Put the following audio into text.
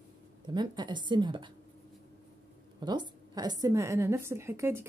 تمام. اقسمها بقى، خلاص هقسمها أنا نفس الحكاية دي.